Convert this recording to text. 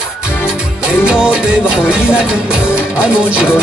ای یار بی وفایی نکن، هر.